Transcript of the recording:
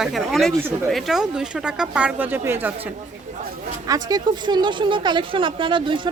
দেখেন অনেক সুন্দর, এটাও 200 টাকা পার গজে পেয়ে যাচ্ছেন। আজকে খুব সুন্দর সুন্দর কালেকশন আপনারা 200।